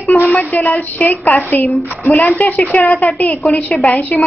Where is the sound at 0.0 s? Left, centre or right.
Left.